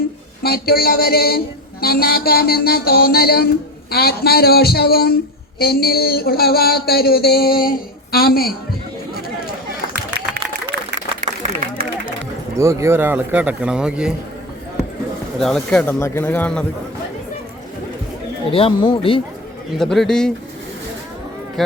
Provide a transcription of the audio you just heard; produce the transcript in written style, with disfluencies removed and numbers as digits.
മറ്റുള്ളവരെ നന്നാക്കാമെന്ന തോന്നലും ആത്മരോഷവും എന്നിൽ ഉളവാക്കരുതേ. ആമേൻ. ഇത് നോക്കി, ഒരാൾ കിടക്കണ നോക്കി, ഒരാൾ കിടന്നൊക്കെയാണ് കാണുന്നത്. എടി അമ്മു, ഡി, എന്താ പരിപാടി?